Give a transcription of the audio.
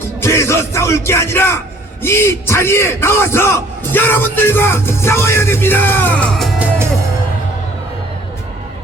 국회에서 싸울 게 아니라 이 자리에 나와서 여러분들과 싸워야 됩니다.